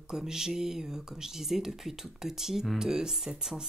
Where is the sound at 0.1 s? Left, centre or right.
Centre.